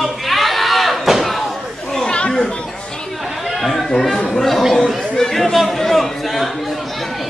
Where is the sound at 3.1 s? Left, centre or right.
Centre.